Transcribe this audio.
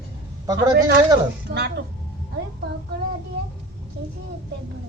পাকোড়া খেয়ে হয়ে গেল? নাটক। আমি পকোড়া দিয়ে খেয়েছি, পেট ভরে।